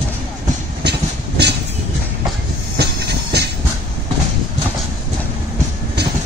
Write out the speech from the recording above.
(no speech)